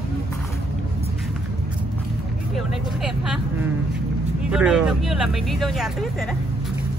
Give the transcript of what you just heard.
Cái kiểu này cũng đẹp ha. Ừ. Đi vô đây giống như là mình đi vô nhà tuyết rồi đấy.